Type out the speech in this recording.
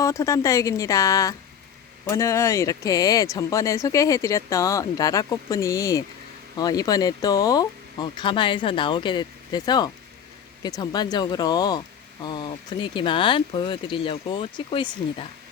토담다육입니다. 오늘 이렇게 전번에 소개해드렸던 라라꽃분이 이번에 또 가마에서 나오게 돼서 이렇게 전반적으로 분위기만 보여드리려고 찍고 있습니다.